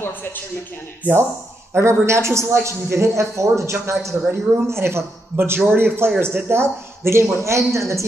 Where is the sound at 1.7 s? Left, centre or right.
Right.